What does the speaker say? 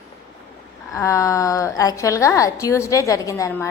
యాక్చువల్గా ట్యూస్డే జరిగిందనమాట.